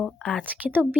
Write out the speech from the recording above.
আজকে তো।